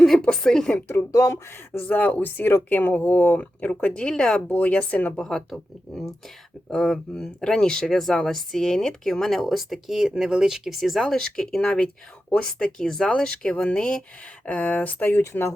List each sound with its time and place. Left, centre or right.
0.0 s a woman's voice: centre
1.1 s speech: left
1.8 s speech: left; by 4.4 s centre
4.4 s speech: left
5.1 s speech: centre
6.7 s speech: centre; by 15.1 s left
15.1 s speech: left